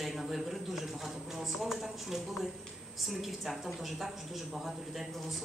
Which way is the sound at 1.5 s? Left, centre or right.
Centre.